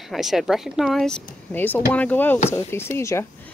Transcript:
I said, recognize, Mayze will want to go out, so if he sees you.